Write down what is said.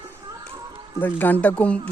গানটা কম।